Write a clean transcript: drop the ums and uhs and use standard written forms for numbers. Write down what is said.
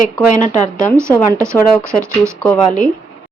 ఎక్కువైనట్టు అర్థం. సో వంట సోడా ఒకసారి చూసుకోవాలి.